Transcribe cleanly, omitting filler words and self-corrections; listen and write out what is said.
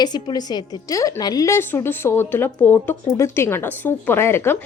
தேசி புளி சேர்த்துட்டு நல்ல சுடு சோத்துல போட்டு கொடுத்தீங்கன்னா சூப்பராக இருக்கும்.